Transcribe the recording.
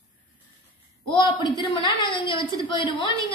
ஓ, அப்படி திரும்பினா நாங்க இங்க வச்சுட்டு போயிடுவோம், நீங்க.